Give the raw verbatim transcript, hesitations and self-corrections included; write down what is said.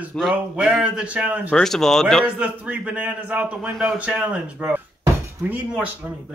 Bro? Where are the challenges? First of all, where is the three bananas out the window challenge, bro? We need more. Let me.